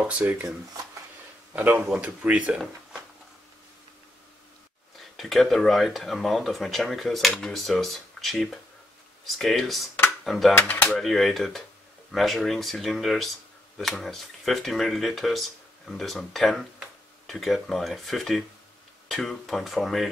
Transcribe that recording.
Toxic and I don't want to breathe in. To get the right amount of my chemicals, I use those cheap scales and then graduated measuring cylinders. This one has 50 milliliters and this one 10 to get my 52.4